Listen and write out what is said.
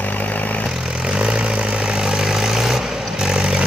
(no speech)